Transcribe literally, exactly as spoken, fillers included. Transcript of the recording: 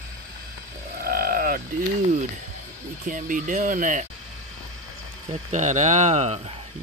Wow, dude, you can't be doing that. Check that out.